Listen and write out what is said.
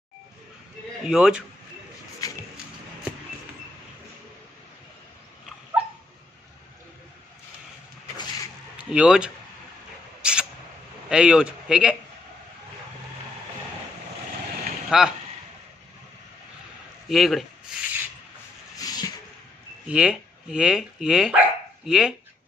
योज योज, हे योज, हे घे. हा, ये इकडे, ये ये ये ये.